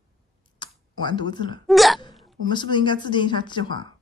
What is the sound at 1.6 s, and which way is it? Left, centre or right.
Hiccup, centre.